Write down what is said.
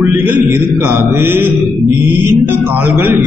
புள்ளிகள் இருக்காது, நீண்ட கால்கள்.